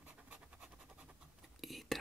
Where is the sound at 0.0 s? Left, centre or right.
Right.